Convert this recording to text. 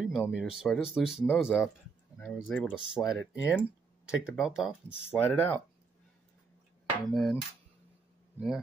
Millimeters. So I just loosened those up and I was able to slide it in, take the belt off, and slide it out. And then, yeah.